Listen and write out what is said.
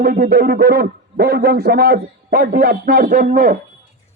Committee তৈরি করুন। বহুজন সমাজ পার্টি আপনার জন্য।